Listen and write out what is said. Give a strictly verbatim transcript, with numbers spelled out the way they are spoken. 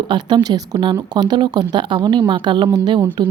అర్థం చేసుకున్నాను. కొంతలో కొంత అవని మా కళ్ళ ముందే ఉంటుంది.